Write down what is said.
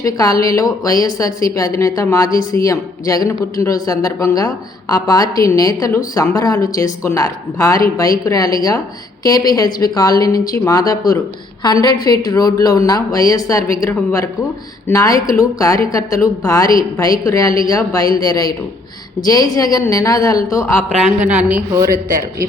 కాలనీలో వైఎస్ఆర్సీపీ అధినేత మాజీ సీఎం జగన్ పుట్టినరోజు సందర్భంగా ఆ పార్టీ నేతలు సంబరాలు చేసుకున్నారు. భారీ బైక్ ర్యాలీగా కేపీహెచ్బి కాలనీ నుంచి మాదాపూర్ 100 ఫీట్ రోడ్లో ఉన్న వైఎస్ఆర్ విగ్రహం వరకు నాయకులు, కార్యకర్తలు భారీ బైక్ ర్యాలీగా బయలుదేరారు. జై జగన్ నినాదాలతో ఆ ప్రాంగణాన్ని హోరెత్తారు. ఈ